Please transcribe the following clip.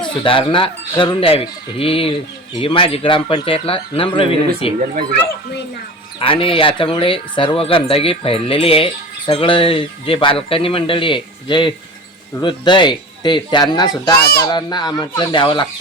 सुधारणा करून द्यावी ही ही माझी ग्रामपंचायतला नम्र विनंती आहे. आणि याच्यामुळे सर्व गंदगी फैललेली आहे. सगळं जे बालकनी मंडळी आहे, जे वृद्ध आहे, ते त्यांनासुद्धा आजारांना आमंत्रण द्यावं लागतं.